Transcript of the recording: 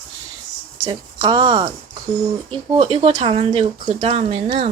제가 이거 다 만들고 그 다음에는.